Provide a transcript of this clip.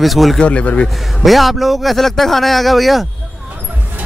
भी स्कूल के और लेबर भी। भैया आप लोगों को कैसा लगता है खाना यहाँ का भैया?